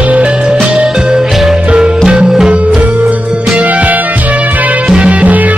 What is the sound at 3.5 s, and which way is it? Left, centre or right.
Music, right.